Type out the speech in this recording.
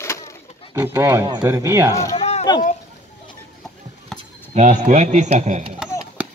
2 points, Jeremiah. Last 20 seconds.